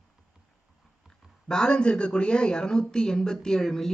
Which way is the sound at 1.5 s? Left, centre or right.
Centre.